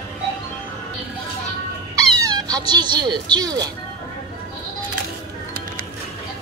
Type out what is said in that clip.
89円。